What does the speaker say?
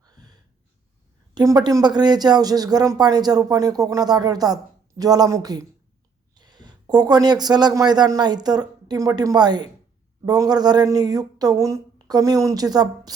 टिंबटिंब क्रियेचे अवशेष गरम पाण्याच्या रूपाने कोकणात आढळतात. ज्वालामुखी. कोकण एक सलग मैदान नाही तर टिंबटिंब आहे. डोंगरदऱ्यांनी युक्त कमी उंचीचा.